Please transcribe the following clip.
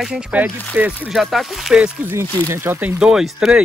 A gente pé de pêssego, ele já tá com pêssegozinho aqui, gente. Ó, tem dois, três.